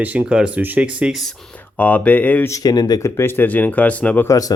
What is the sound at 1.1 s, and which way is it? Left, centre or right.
Speech, centre.